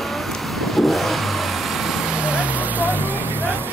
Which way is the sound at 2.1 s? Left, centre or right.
Right.